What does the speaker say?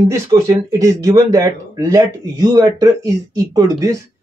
In this question, it is given that let u vector is equal to this.